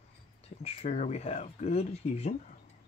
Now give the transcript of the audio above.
To ensure we have good adhesion.